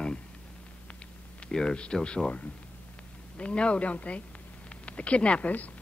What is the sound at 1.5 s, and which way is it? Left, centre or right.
A woman's voice, centre.